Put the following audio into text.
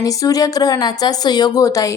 आणि सूर्यग्रहणाचा संयोग होत आहे.